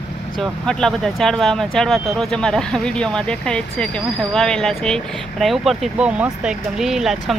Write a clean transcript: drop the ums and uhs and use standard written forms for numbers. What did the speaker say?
જો આટલા બધા ઝાડવા, અમે ઝાડવા તો રોજ અમારા વિડીયોમાં દેખાય જ છે કે વાવેલા છે, પણ એ ઉપરથી બહુ મસ્ત એકદમ લીલાછમ.